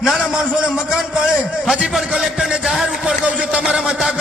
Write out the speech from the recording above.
નાના માણસોને મકાન પડે. હજી પણ કલેક્ટરને જાહેર ઉપર કહું છું, તમારામાં તાકાત.